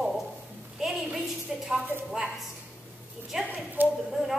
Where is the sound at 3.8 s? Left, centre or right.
Right.